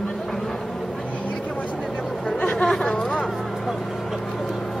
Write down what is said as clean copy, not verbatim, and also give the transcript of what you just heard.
이렇게 멋있는데 뭐 별로 없어.